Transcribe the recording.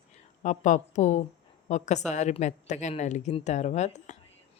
ఆ పప్పు ఒక్కసారి మెత్తగా నలిగిన తర్వాత.